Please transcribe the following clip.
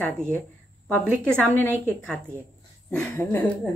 शादी है, पब्लिक के सामने नहीं केक खाती है।